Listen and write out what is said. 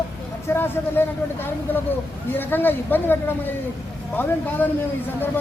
అక్షరాస్యత లేనటువంటి కార్మికులకు ఈ రకంగా ఇబ్బంది పెట్టడం అనేది భావ్యం కాదని మేము ఈ సందర్భంగా.